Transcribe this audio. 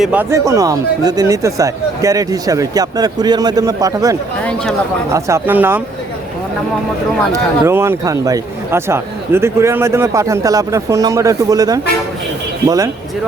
বা যে কোনো আম যদি নিতে চায় ক্যারেট হিসাবে, কি আপনারা কুরিয়ার মাধ্যমে পাঠাবেন? হ্যাঁ, ইনশাল্লাহ পারবো। আচ্ছা, আপনার নাম? আমার নাম মোহাম্মদ রোমান খান। রোমান খান ভাই। আচ্ছা, যদি কুরিয়ার মাধ্যমে পাঠান তাহলে আপনার ফোন নাম্বারটা একটু বলে দেন। বলেন।